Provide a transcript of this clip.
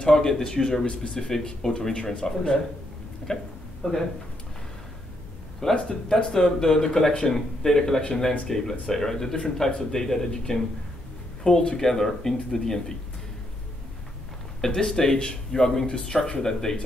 Target this user with specific auto insurance offers. Okay. Okay? Okay. So that's the data collection landscape, let's say, right? The different types of data that you can pull together into the DMP. At this stage, you are going to structure that data.